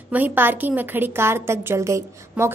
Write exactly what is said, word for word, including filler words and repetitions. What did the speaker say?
वहीं पार्किंग में खड़ी कार तक जल गई। मौके।